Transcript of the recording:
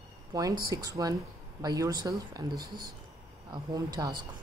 0.61 by yourself, and this is a home task.